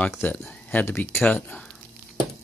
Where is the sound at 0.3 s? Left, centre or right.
Left.